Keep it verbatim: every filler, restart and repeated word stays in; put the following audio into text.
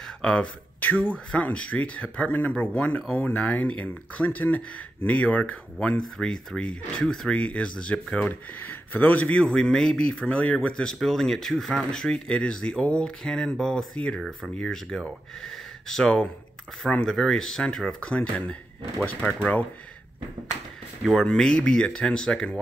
Of two Fountain Street, apartment number one oh nine in Clinton, New York, one three three two three is the zip code. For those of you who may be familiar with this building at two Fountain Street, it is the old Cannonball Theater from years ago. So from the very center of Clinton, West Park Row, you are maybe a ten second walk.